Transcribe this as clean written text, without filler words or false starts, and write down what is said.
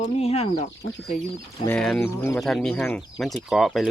บ่มีห้างดอก มันสิไปอยู่ แม่น มันบ่ทันมีฮัง มันสิเกาะไป